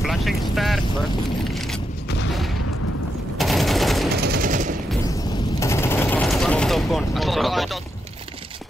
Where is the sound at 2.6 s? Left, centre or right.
Left.